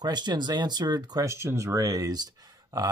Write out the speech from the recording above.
Questions answered, questions raised.